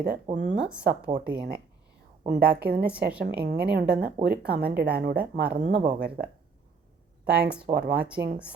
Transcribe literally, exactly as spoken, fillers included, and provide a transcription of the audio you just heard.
ഒന്ന് സപ്പോർട്ട് ചെയ്യണേ. ഉണ്ടാക്കിയതിന് ശേഷം എങ്ങനെയുണ്ടെന്ന് ഒരു കമന്റ് ഇടാനൂടെ മറന്നു പോകരുത്. Thanks for watching.